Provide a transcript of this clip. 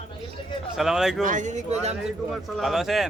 আসসালামু আলাইকুম, ভালো আছেন?